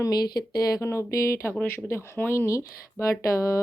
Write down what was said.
মেয়ের ক্ষেত্রে এখনও অবধি ঠাকুর আশীর্বাদে হয়নি, বাট।